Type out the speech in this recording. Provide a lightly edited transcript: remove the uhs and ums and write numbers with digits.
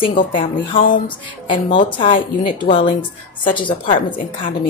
Single-family homes and multi-unit dwellings such as apartments and condominiums.